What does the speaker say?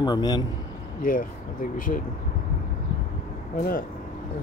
Cameraman. Yeah, I think we should. Why not?